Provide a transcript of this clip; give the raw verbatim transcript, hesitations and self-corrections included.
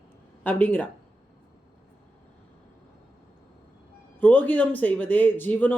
அப்படிங்கிறான். ரோகிதம் செய்வதே ஜீவனோ.